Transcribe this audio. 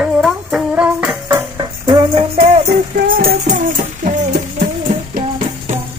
Terang-terang. Tuminde di.